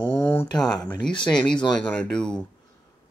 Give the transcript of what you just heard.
Long time. And he's saying he's only going to do